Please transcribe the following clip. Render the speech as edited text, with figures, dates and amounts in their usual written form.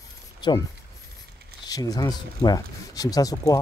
좀 심사숙고하고.